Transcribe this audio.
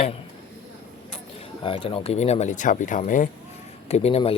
ကျွန်တော် KB နံပါတ်လေးချပေးထားမယ်။ KB နံပါတ်။